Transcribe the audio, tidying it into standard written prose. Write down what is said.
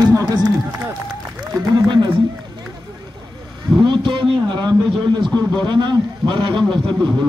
Akkasii. Dubbii dubbannasi. Ruutooni Harambee ijoollee school Boranaa marra kam laftan dhufu.